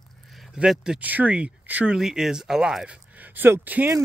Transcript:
that the tree truly is alive. So can